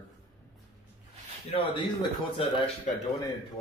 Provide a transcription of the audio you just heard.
You know, these are the coats that actually got donated to